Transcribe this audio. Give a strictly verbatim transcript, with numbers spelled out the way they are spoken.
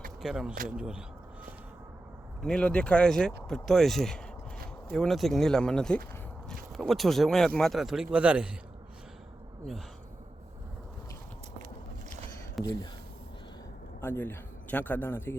કેરામાં છે, જો નીલો દેખાય છે પણ તોય છે, એવું નથી કે નીલામાં નથી, પણ ઓછું છે. અહીંયા માત્રા થોડીક વધારે છે. જો જોઈ લો, આ જોઈ લો, ઝાંખા દાણા થઈ ગયા.